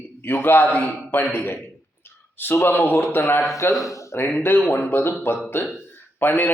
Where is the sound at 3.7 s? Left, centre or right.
Left.